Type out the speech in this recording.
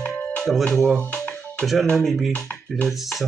D'après toi, Bibi.